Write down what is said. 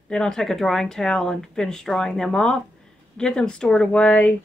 Then I'll take a drying towel and finish drying them off, get them stored away.